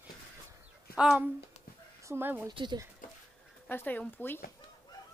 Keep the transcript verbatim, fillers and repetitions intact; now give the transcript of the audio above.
Am, sunt mai mulți, uite. Asta e un pui.